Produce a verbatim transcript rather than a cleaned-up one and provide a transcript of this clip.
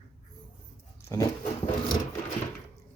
ตัวนี้